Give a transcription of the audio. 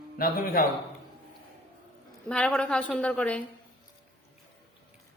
না, তুমি খাও। ভালো করে খাও, সুন্দর করে।